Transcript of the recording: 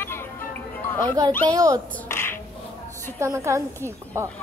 Agora tem outro. Chutando a cara do Kiko, ó.